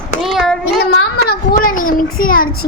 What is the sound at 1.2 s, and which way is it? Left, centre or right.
A child's voice, left.